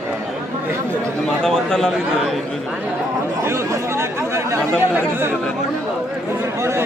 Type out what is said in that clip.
মাথা বত্তা লাগে, মাথা।